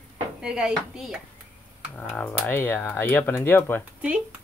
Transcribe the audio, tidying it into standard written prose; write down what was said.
Delgaditilla. Ah, vaya, ahí aprendió pues. Sí.